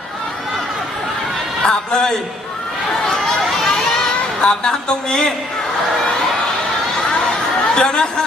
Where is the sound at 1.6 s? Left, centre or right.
Centre.